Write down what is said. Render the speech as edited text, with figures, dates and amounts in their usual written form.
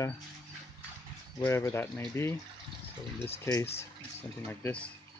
Wherever that may be. So in this case, something like this.